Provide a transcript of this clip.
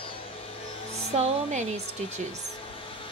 So many stitches.